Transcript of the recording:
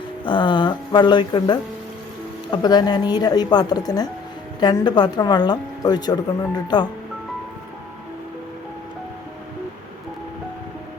വെള്ളം ഒഴിക്കുന്നുണ്ട്. അപ്പോൾ തന്നെ ഞാൻ ഈ പാത്രത്തിന് 2 പാത്രം വെള്ളം ഒഴിച്ചു കൊടുക്കുന്നുണ്ട് കേട്ടോ.